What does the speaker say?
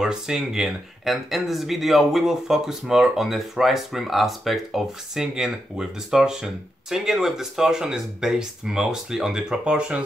Singing, and in this video we will focus more on the Fryscream aspect of singing with distortion. Singing with distortion is based mostly on the proportions.